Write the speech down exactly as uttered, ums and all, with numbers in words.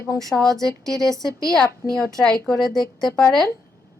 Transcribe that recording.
এবং সহজ একটি রেসিপি, আপনিও ট্রাই করে দেখতে পারেন।